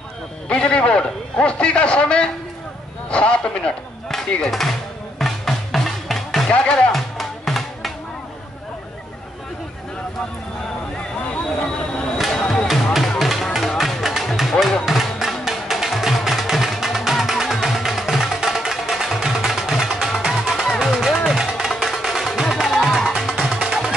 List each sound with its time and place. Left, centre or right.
0.5 s a man's voice: left
4.5 s speech: centre
5.2 s music: centre
6.5 s a man's voice: left
6.9 s music: centre
12.2 s music: centre